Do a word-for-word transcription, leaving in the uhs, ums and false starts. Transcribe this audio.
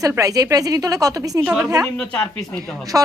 Price, এই প্রাইসে নিতে হলে কত পিস নিতে হবে ভাইয়া? সর্বনিম্ন চার পিস নিতে হবে।